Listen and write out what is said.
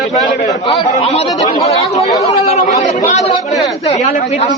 আমাদের।